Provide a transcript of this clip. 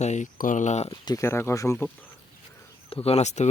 তাই করলা টিকে রাখা অসম্ভব। তখন আস্তে।